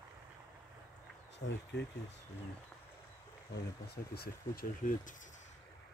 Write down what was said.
¿Sabes qué? Lo que pasa es que se escucha el ruido.